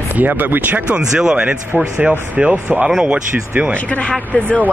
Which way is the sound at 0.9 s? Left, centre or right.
Right.